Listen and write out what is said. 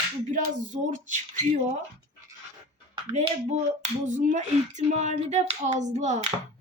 Bu biraz zor çıkıyor. Ve bu bozulma ihtimali de fazla.